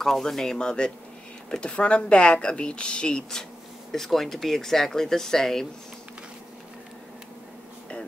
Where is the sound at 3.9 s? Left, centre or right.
Centre.